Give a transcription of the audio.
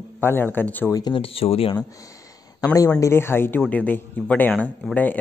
പല ആൾക്കാർ ചോദിക്കുന്നൊരു ചോദ്യമാണ്. നമ്മുടെ ഈ വണ്ടിയിലെ ഹൈറ്റ് കൂട്ടിയത് ഇവിടെയാണ്. ഇവിടെ.